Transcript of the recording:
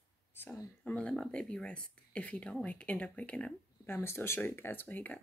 So I'm gonna let my baby rest if he don't end up waking up. But I'm gonna still show you guys what he got.